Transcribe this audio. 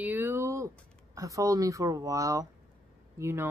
You have followed me for a while, you know.